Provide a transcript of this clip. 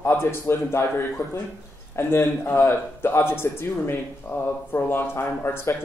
Objects live and die very quickly. And then the objects that do remain for a long time are expected.